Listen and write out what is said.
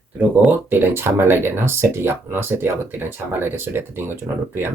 သူတို့ကို သေဒဏ်ချမှတ်လိုက်တယ်နော်။ 11 ယောက်နော်၊ 11 ယောက်ကို သေဒဏ်ချမှတ်လိုက်တယ်ဆိုတဲ့သတင်းကို ကျွန်တော်တို့တွေ့ရ။